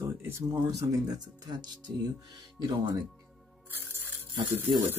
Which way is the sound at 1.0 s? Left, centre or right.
Right.